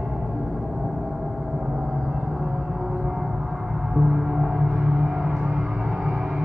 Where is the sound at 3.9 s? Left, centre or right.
Centre.